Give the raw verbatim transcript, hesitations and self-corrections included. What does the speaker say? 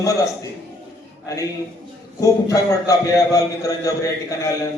गंमत असते आणि खूप छान वाटतं आपल्या या बालमित्रांच्या या ठिकाणी आल्यानंतर.